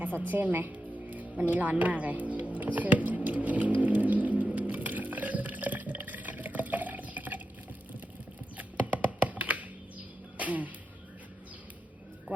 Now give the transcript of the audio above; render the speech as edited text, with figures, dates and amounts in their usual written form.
สดชื่นไหม วันนี้ร้อนมากเลย ชื่น